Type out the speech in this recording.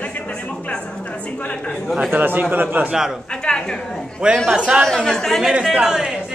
Que tenemos clases hasta las 5 de la tarde. Hasta las 5 de la clase. Claro. Acá, acá. Pueden pasar en el primer estado.